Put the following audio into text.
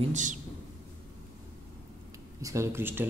इसका जो क्रिस्टल।